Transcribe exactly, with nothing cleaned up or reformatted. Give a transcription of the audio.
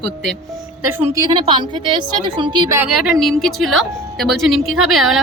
করতে। তো শুনকি এখানে পান খেতে এসছে, তো শুনকির ব্যাগে একটা নিমকি ছিল, তো বলছে নিমকি খাবে? আমি বললাম।